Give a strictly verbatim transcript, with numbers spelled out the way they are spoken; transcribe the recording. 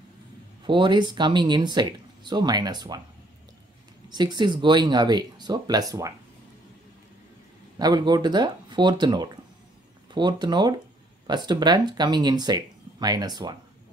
four is coming inside, so minus one. six is going away, so plus one. Now we'll go to the fourth node. Fourth node, first branch coming inside, minus one.